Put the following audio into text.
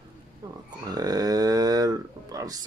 Vamos a coger, parce.